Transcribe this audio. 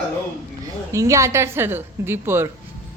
ಹಿಂಗೆ ಆಟ ಆಡ್ಸೋದು ದೀಪು ಅವರು.